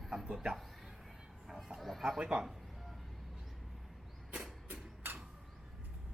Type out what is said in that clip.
ทำตัวจับ เสาเราพักไว้ก่อน